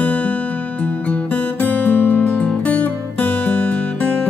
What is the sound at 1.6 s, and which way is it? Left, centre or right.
Music, left.